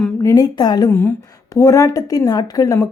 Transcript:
நினைத்தாலும் போராட்டத்தின் நாட்கள் நமக்கு.